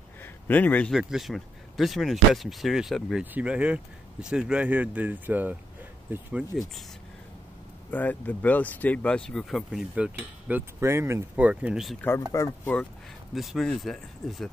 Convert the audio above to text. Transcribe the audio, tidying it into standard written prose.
But anyways, look, this one. This one has got some serious upgrades. See right here? It says right here that it's right, the Bell State Bicycle Company built it, built the frame and the fork. And this is carbon fiber fork. This one is a